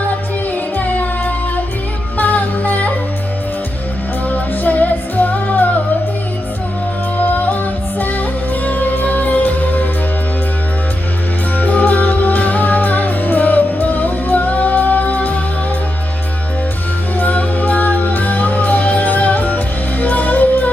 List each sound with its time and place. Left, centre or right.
2.1 s music: left
4.3 s music: left
7.2 s music: left
8.6 s music: left
11.5 s music: left
17.2 s music: left